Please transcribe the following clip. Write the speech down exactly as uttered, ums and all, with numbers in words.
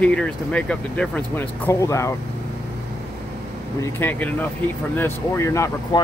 Heaters to make up the difference when it's cold out, when you can't get enough heat from this, or you're not required.